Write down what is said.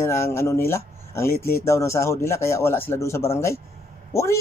Ang ano nila, ang liit-liit daw ng sahod nila kaya wala sila doon sa barangay. Huwag.